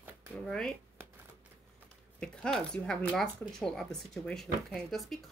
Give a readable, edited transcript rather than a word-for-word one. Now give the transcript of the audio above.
All right? Because you have lost control of the situation, okay? Just be